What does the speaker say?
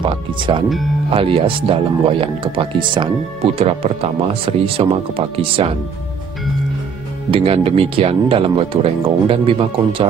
Kepakisan alias Dalem Wayan Kepakisan, putra pertama Sri Soma Kepakisan. Dengan demikian, Dalem Watu Renggong dan Bima Konca